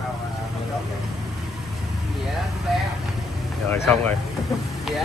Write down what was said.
Rồi xong rồi.